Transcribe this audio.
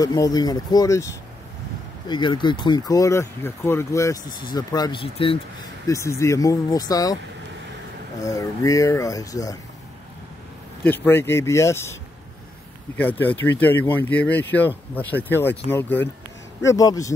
Molding on the quarters. You got a good clean quarter. You got quarter glass. This is the privacy tint. This is the immovable style. Rear is disc brake ABS. You got the 331 gear ratio. Left side taillight's no good. Rear bumper's